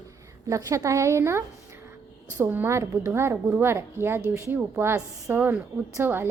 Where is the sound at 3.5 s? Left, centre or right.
Right.